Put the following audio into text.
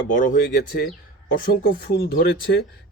বড় হয়ে গেছে, অসংখ্য ফুল ধরেছে।